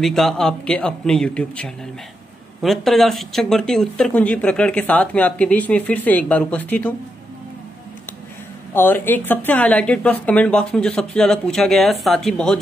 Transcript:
सभी का आपके अपने YouTube channel में 69,000 शिक्षक भर्ती उत्तर कुंजी प्रकरण के साथ मैं आपके बीच में फिर से एक बार उपस्थित हूं। और एक सबसे हाईलाइटेड प्रश्न कमेंट बॉक्स में जो सबसे ज़्यादा पूछा गया है, साथ ही बहुत।